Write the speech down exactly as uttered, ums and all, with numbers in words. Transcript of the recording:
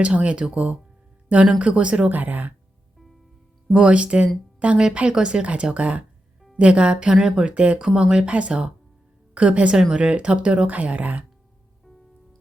정해두고 너는 그곳으로 가라. 무엇이든 땅을 팔 것을 가져가 내가 변을 볼 때 구멍을 파서 그 배설물을 덮도록 하여라.